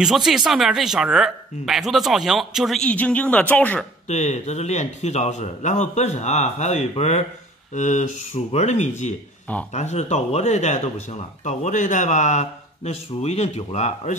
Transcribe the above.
你说这上面这小人摆出的造型，就是易筋经的招式。对，这是练体招式。然后本身啊，还有一本书本的秘籍啊，但是到我这一代都不行了。到我这一代吧，那书已经丢了，而。